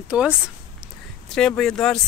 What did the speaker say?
Trebuie doar